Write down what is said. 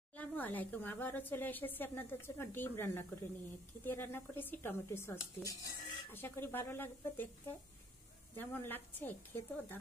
আসসালামু আলাইকুম, আবারও চলে এসেছি আপনাদের জন্য ডিম রান্না করে নিয়ে। কি দিয়ে রান্না করেছি? টমেটো সস দিয়ে। আশা করি ভালো লাগবে দেখতে, যেমন লাগছে খেতেও দারুণ।